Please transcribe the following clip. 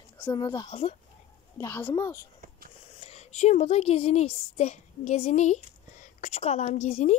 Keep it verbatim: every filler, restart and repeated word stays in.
Kızına da halı lazım olsun. Şimdi bu da gezini iste. Gezini. Küçük adam gezini.